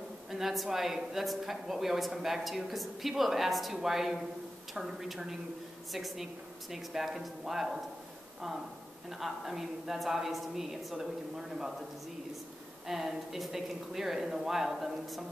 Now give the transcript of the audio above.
And that's why, that's what we always come back to, because people have asked too, why are you returning sick snakes back into the wild? And I mean, that's obvious to me. It's so that we can learn about the disease. And if they can clear it in the wild, then some